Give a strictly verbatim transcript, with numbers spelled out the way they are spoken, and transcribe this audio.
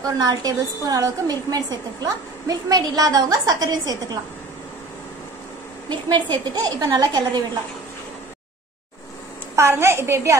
ஒரு நாலு table spoon அளவுக்கு மில்க் மேட் சேர்த்துக்கலாம். மில்க் மேட் இல்லாதவங்க சர்க்கரையும் சேர்த்துக்கலாம். மில்க் மேட் சேர்த்துட்டு இப்போ நல்லா கிளறி விடலாம். பாருங்க, இப்போ எப்படி.